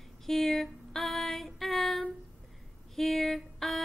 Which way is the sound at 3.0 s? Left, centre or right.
Centre.